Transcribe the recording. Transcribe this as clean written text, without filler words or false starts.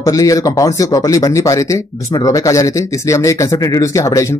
Properly या जो compound थे प्रॉपरली बन नहीं पा रहे थे, उसमें ड्रॉबैक आ जा रहे थे, इसलिए हमने एक कंसेप्ट इंट्रोड्यूस किया हाइब्रिडाइजेशन।